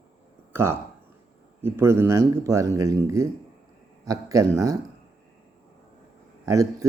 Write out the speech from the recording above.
கா. இப்பொழுது நன்கு பாருங்கள், இங்கு அக்கன்னா, அடுத்து.